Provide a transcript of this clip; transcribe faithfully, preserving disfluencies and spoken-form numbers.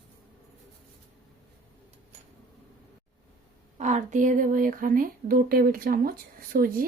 আর দিয়ে দেবো এখানে দু টেবিল চামচ সুজি।